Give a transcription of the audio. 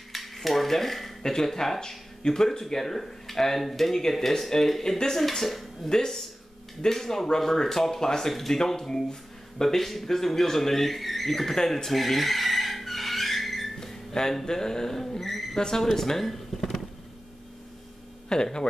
Four of them that you attach, you put it together, and then you get this. It doesn't, this is not rubber, it's all plastic, they don't move. But basically, because the wheels underneath, you can pretend it's moving. And that's how it is, man. Hi there, how are you?